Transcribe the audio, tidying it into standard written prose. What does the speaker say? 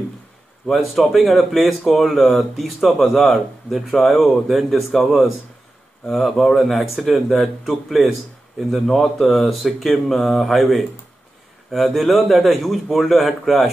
While stopping at a place called Teesta Bazaar, the trio then discovers about an accident that took place in the North Sikkim highway. They learn that a huge boulder had crashed.